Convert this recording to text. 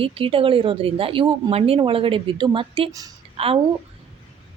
ಕೀಟಗಳಿರೋದ್ರಿಂದ ಇವು ಮಣ್ಣಿನ ಒಳಗಡೆ ಬಿದ್ದು ಮತ್ತೆ ಅವು.